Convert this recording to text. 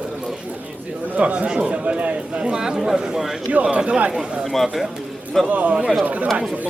Так, ну що? Можна знімати. Зараз знімаєш.